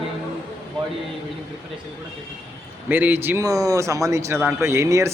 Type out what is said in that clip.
Body building preparation కూడా చేపిస్తాను. మీరు ఈ జిమ్ సంబంధించిన దాంట్లో ఎన్ని ఇయర్స్?